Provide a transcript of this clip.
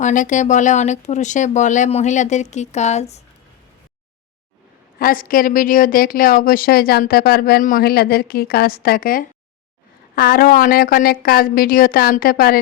অনেকে বলে, অনেক পুরুষে বলে মহিলাদের কি কাজ। আজকের ভিডিও দেখলে অবশ্যই জানতে পারবেন মহিলাদের কি কাজ থাকে। আরও অনেক অনেক কাজ ভিডিওতে আনতে পারি।